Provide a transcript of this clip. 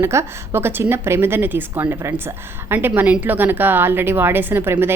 కనుక ఒక చిన్న ప్రమిదని తీసుకోండి ఫ్రెండ్స్. అంటే మన ఇంట్లో కనుక ఆల్రెడీ వాడేసిన ప్రమిద.